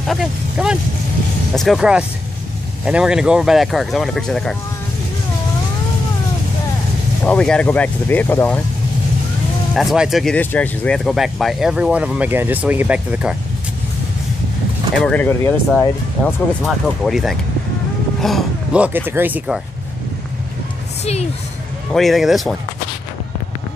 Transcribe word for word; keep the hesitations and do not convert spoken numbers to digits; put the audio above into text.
Okay, come on. Let's go across. And then we're gonna go over by that car because I want a picture of that car. Well, we gotta go back to the vehicle, don't we? That's why I took you this direction, because we have to go back by every one of them again just so we can get back to the car. And we're gonna go to the other side. And let's go get some hot cocoa. What do you think? Look, it's a Gracie car. Jeez. What do you think of this one?